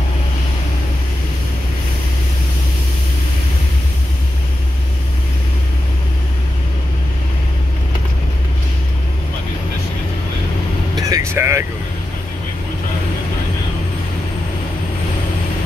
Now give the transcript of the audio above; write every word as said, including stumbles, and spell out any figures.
This might be the best to get to clear. Exactly. There's gonna be way more traffic than right now.